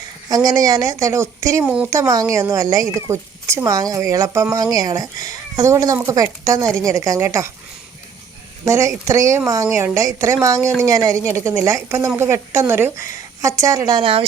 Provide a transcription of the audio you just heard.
അങ്ങനെ ഞാൻ തന്നെ ഒത്തിരി മൂത്ത മാങ്ങയൊന്നുമല്ല, ഇത് കൊച്ചു മാങ്ങ, എളുപ്പം മാങ്ങയാണ്. അതുകൊണ്ട് നമുക്ക് പെട്ടെന്ന് അരിഞ്ഞെടുക്കാം കേട്ടോ. അന്നേരം ഇത്രയും മാങ്ങയുണ്ട്. ഇത്രയും മാങ്ങയൊന്നും ഞാൻ അരിഞ്ഞെടുക്കുന്നില്ല. ഇപ്പം നമുക്ക് പെട്ടെന്നൊരു അച്ചാറിടാൻ.